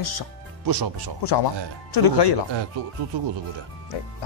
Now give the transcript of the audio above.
少。不少不少。不少吗？哎，这就可以了。哎，足够的。哎。